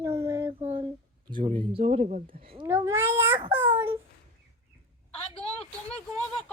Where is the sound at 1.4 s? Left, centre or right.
Right.